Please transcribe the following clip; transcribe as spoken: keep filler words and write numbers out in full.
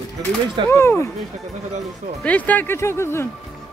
Hadi beş dakika. beş dakika ne kadar olursa o. beş dakika çok uzun.